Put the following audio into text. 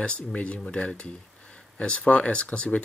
Imaging modality. As far as conservative